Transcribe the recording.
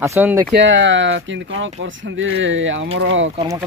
ଆସନ୍ତୁ ଦେଖିବା କେମିତି କ'ଣ କରୁଛନ୍ତି ଆମର କର୍ମକର୍ତ୍ତା।